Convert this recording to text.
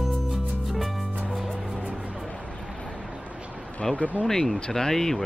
Well, good morning. Today we're